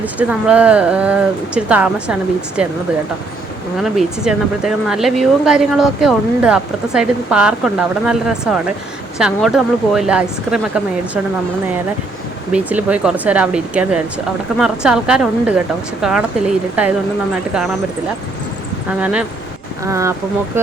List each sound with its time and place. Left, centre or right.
0.0 s speech: centre
3.8 s speech: centre
12.5 s speech: centre
18.9 s speech: centre